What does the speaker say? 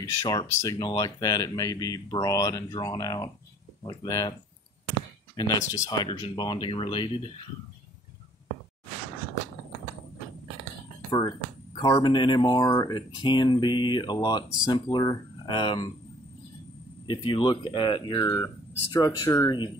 Sharp signal like that. It may be broad and drawn out like that. And that's just hydrogen bonding related. For carbon NMR, it can be a lot simpler. If you look at your structure, you've